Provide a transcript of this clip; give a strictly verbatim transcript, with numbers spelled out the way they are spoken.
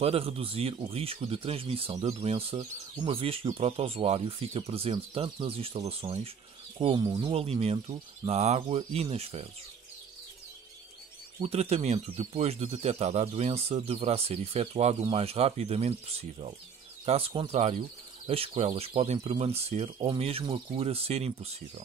Para reduzir o risco de transmissão da doença, uma vez que o protozoário fica presente tanto nas instalações como no alimento, na água e nas fezes. O tratamento, depois de detectada a doença, deverá ser efetuado o mais rapidamente possível. Caso contrário, as sequelas podem permanecer ou mesmo a cura ser impossível.